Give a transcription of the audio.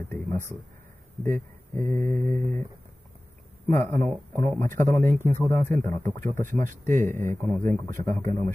ています。で、この街角の年金相談センターの特徴としまして、この全国社会保険労務